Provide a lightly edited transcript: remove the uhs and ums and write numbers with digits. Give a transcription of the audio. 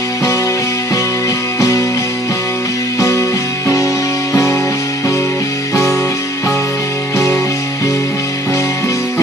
(no speech)